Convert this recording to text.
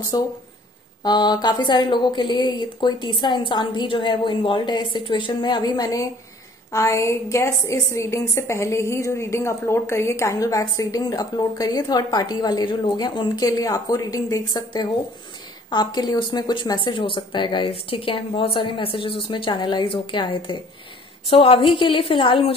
सो काफी सारे लोगों के लिए ये कोई तीसरा इंसान भी जो है वो इन्वॉल्व है इस सिचुएशन में। अभी मैंने I guess इस रीडिंग से पहले ही जो रीडिंग अपलोड करिए, candle wax reading upload करिए, थर्ड पार्टी वाले जो लोग हैं उनके लिए आप वो रीडिंग देख सकते हो, आपके लिए उसमें कुछ मैसेज हो सकता है गाइस, ठीक है। बहुत सारे मैसेजेस उसमें चैनलाइज होके आए थे। सो अभी के लिए फिलहाल मुझे